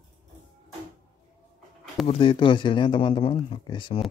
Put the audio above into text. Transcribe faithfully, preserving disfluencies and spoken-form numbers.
Seperti itu hasilnya teman-teman. Oke, semoga.